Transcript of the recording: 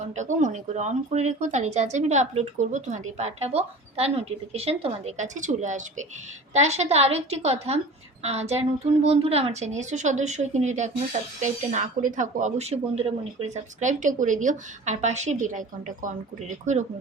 আইকনটাকেও মনে করে অন করে রেখো, তাহলে যা যা ভিডিও আপলোড করবো তোমাদের পাঠাবো, তার নোটিফিকেশান তোমাদের কাছে চলে আসবে। তার সাথে আরও একটি কথা, যারা নতুন বন্ধুরা আমার চ্যানেল এসো সদস্য, কিন্তু যদি এখনও সাবস্ক্রাইবটা না করে থাকো, অবশ্যই বন্ধুরা মনে করে সাবস্ক্রাইবটা করে দিও আর পাশে বেল আইকনটাকে অন করে রেখো এরকম।